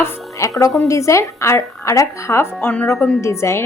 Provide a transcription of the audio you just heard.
একরকম ডিজাইন আর আরেক হাফ অন্যরকম ডিজাইন।